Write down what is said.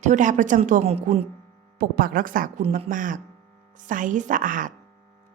เทวดาประจำตัวของคุณปกปักรักษาคุณมากๆ ใสสะอาด